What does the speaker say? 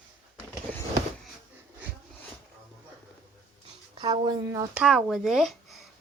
Karnotaury.